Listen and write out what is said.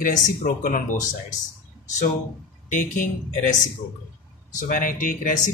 Reciprocal on both sides. So taking reciprocal. So when I take reciprocal